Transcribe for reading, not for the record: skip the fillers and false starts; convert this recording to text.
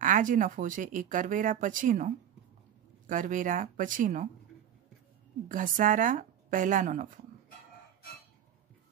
આ જે નફો છે એ કરવેરા પછીનો, ઘસારા પહેલાંનો નફો.